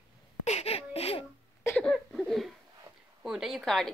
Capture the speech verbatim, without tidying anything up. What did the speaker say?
Burada yukarıda.